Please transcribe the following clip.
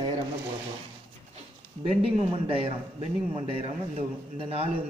டயக்ராமில் போட போகிறோம். Bending moment diagram இந்த நாலு.